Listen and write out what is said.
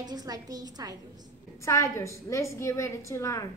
Just like these tigers. Tigers, let's get ready to learn.